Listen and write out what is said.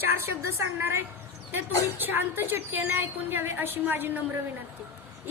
चार शब्द सांगणार आहे, ते तुम्ही शांत चित्ताने ऐकून घ्यावे अशी माझी नम्र विनंती.